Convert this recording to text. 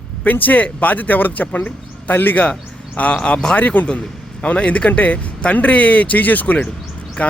పెంచే బాధ్యత ఎవరిది చెప్పండి? తల్లిగా ఆ భార్యకు ఉంటుంది, అవునా? ఎందుకంటే తండ్రి చేయి చేసుకోలేడు.